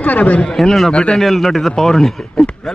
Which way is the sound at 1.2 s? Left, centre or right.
Centre.